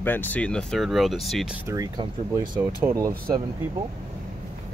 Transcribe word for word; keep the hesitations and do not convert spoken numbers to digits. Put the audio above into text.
Bench seat in the third row that seats three comfortably, so a total of seven people.